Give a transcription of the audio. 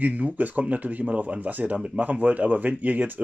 Genug. Es kommt natürlich immer darauf an, was ihr damit machen wollt, aber wenn ihr jetzt